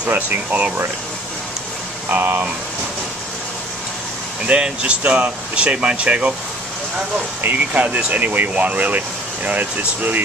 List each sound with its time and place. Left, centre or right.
0.1 s speech: right
2.0 s speech: right
4.5 s speech: centre
7.4 s speech: right